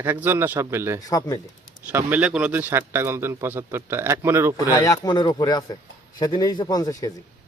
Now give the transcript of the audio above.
এক একজন না সব মিলে? সব মিলে। সব মিলে কোনোদিন 60টা, কোনোদিন 75টা, এক মনের উপরে। হ্যাঁ, এক মনের উপরে আছে। সেদিন এই যে 50 কেজি।